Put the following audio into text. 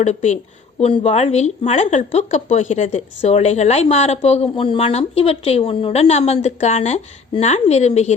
கொடுப்பேன். உன் வாழ்வில் மலர்கள் பூக்கப் போகிறது. சோலைகளாய் மாறப்போகும் உன் மனம் இவற்றை உன்னுடன் அமர்ந்து காண நான் விரும்புகிறேன்.